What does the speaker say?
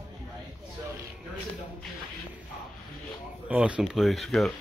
Awesome place. We got